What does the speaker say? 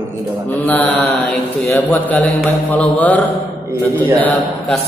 Idola. Nah, itu ya buat kalian yang banyak follower, tentunya.